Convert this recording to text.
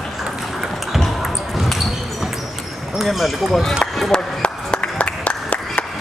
Kom igen, Malte. God bold. God bold.